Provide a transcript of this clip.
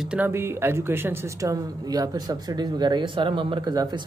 जितना भी education system या फिर सब्सिडीज़ वगैरह, ये सारा मुअम्मर कज़ाफ़ी।